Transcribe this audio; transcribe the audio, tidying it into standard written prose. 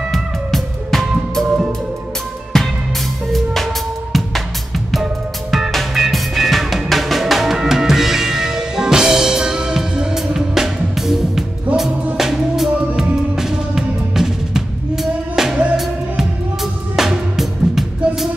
Come to fool all the youth.